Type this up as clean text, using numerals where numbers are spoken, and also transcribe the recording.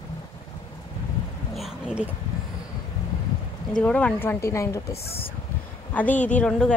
ఇది కూడా 129 రూపీస్. అది ఇది రెండు.